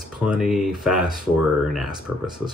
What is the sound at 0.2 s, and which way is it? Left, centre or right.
Speech, centre.